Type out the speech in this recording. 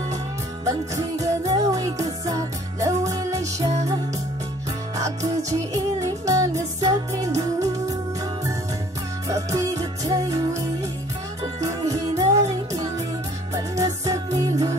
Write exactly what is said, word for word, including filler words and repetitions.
Man khuiga na wi kazat na wi le sha akaji ili man ga sak mi lu ma pi ga thai wi ukung hi na li mi man ga sak mi lu.